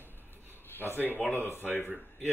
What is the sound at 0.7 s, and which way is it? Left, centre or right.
Speech, left.